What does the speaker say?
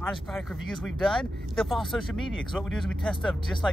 Honest product reviews we've done, then follow social media, because what we do is we test stuff just like